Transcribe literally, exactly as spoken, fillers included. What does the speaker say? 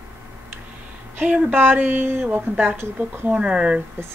Hey everybody, welcome back to the Book Corner. This